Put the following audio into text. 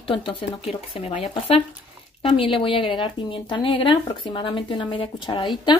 Entonces no quiero que se me vaya a pasar. También le voy a agregar pimienta negra, aproximadamente una media cucharadita.